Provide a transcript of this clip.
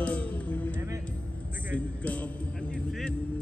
Damn it. Okay.